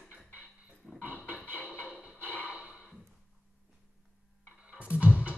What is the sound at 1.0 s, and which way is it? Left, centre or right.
Music, left.